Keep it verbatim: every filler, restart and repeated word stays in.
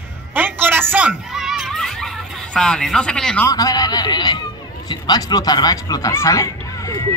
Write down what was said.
Un corazón. Sale, no se peleen, no. A ver, a ver, a ver, a ver. Va a explotar, va a explotar, ¿sale?